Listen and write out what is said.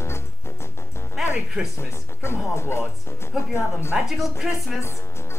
Merry Christmas from Hogwarts. Hope you have a magical Christmas.